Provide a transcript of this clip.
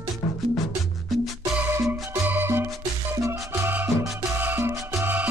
(no speech)